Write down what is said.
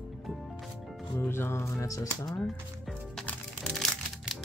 Muzan SSR.